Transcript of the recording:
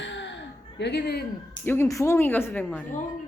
여기는 여긴 부엉이가 수백 마리. 부엉이.